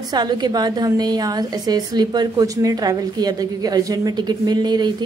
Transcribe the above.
सालों के बाद हमने यहाँ ऐसे स्लीपर कोच में ट्रैवल किया था क्योंकि अर्जेंट में टिकट मिल नहीं रही थी।